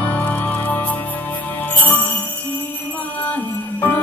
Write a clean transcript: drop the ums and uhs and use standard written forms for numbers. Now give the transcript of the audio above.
始まり。